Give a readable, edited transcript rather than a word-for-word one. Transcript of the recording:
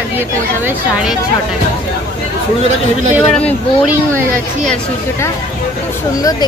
গিয়ে পৌঁছাবে 6:30টায়। এবার আমি বোরিং হয়ে যাচ্ছি, আর সূর্যটা খুব সুন্দর।